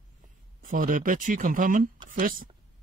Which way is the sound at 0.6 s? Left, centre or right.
Right.